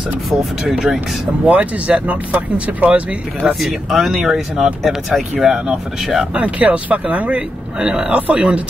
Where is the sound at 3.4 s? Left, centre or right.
Centre.